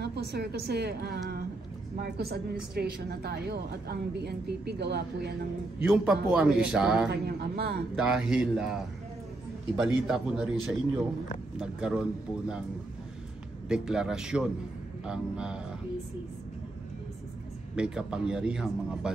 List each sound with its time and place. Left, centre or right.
0.0 s a woman's voice: right
5.8 s speech: centre
7.1 s a man's voice: right
7.9 s speech: centre
11.5 s speech: centre
13.7 s speech: centre
17.7 s speech: centre